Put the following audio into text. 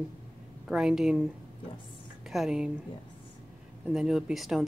Grinding, Yes. cutting, Yes. and then you'll be stone.